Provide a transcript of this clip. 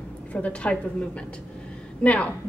for the type of movement. Now,